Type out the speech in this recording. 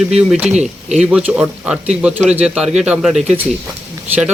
Review মিটিংয়ে এই বছর আর্থিক বছরে যে টার্গেট আমরা রেখেছি সেটা।